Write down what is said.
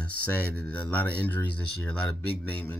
Sad, a lot of injuries this year, a lot of big name